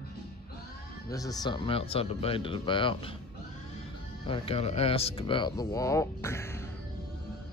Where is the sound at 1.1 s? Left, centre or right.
Centre.